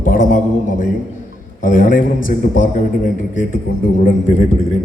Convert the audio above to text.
பாடமாகவும் அமையும். அதை அனைவரும் சென்று பார்க்க வேண்டும் என்று கேட்டுக்கொண்டு உங்களுடன் விடைபெறுகிறேன்.